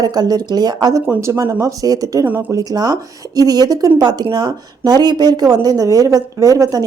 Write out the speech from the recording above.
கல் இருக்கு இல்லையா, அது கொஞ்சமாக நம்ம சேர்த்துட்டு நம்ம குளிக்கலாம். இது எதுக்குன்னு பார்த்தீங்கன்னா, நிறைய பேருக்கு வந்து இந்த வேர்வை தண்ணி.